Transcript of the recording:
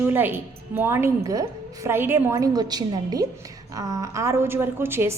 July morning, Friday morning వచ్చిందండి. ఆ రోజు వరకు.